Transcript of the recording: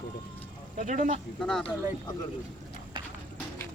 చూడున్నా.